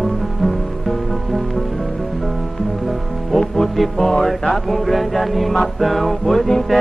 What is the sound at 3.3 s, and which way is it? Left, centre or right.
Music, centre.